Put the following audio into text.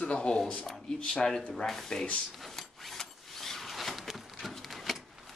Are the holes on each side of the rack base.